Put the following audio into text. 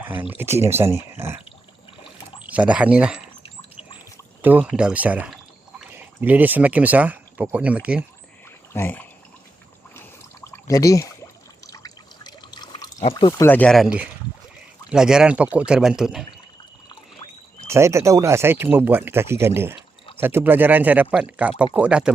Ha, ni kecil ni besar ni. Ha. Sadahan ni lah. Tu dah besar dah. Bila dia semakin besar, pokok ni makin naik. Jadi, apa pelajaran dia? Pelajaran pokok terbantut. Saya tak tahu lah, saya cuma buat kaki ganda. Satu pelajaran saya dapat, kat pokok dah.